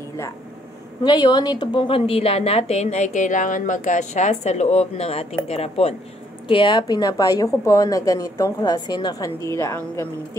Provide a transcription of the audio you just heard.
Ngayon, ito pong kandila natin ay kailangan magkasya sa loob ng ating garapon. Kaya pinapayo ko po na ganitong klase na kandila ang gamitin.